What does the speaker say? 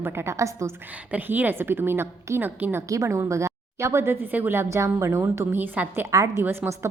बटाटा असतोच. तर ही रेसिपी तुम्ही नक्की नक्की नक्की बनवून बघा. या पद्धतीचे गुलाबजाम बनवून तुम्ही 7 ते 8 दिवस मस्त.